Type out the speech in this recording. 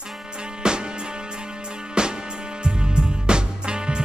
(no speech)